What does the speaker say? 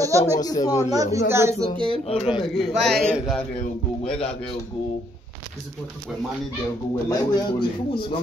Just make it fun. Love you guys, okay? All right. Bye. Wẹ gha ghẹ ogo, wẹ gha ghẹ ogo. Wẹ ma ni dẹ ogo, wẹ la ẹvbo ebo nẹ.